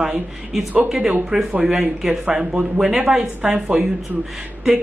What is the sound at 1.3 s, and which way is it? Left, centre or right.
Speech, centre.